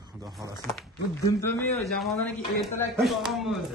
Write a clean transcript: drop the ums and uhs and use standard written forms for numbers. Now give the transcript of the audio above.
Xudo xohlasa. Bu dimpimi yo'q, Jamoliddin aka, ertalab sog'inmi o'zi?